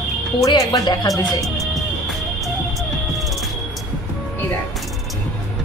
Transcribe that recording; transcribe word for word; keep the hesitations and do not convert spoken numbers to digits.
পরে একবার দেখাতে চাই। এই দেখ।